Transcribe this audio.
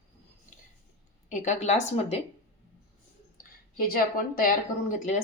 एका ग्लासमध्ये हे जे आपण तयार करून घेतलेलं.